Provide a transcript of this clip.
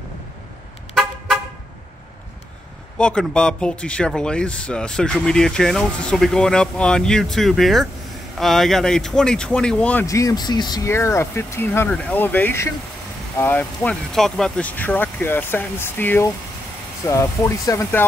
Welcome to Bob Pulte Chevrolet's social media channels. This will be going up on YouTube here. I got a 2021 GMC Sierra 1500 Elevation. I wanted to talk about this truck, satin steel. It's 47,000